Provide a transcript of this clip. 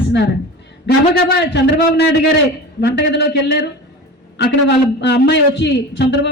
గబగబా చంద్రబాబు నాయుడు గారే వంటగదిలోకి వెళ్ళారు. అక్కడ వాళ్ళ అమ్మాయి వచ్చి చంద్రబాబు.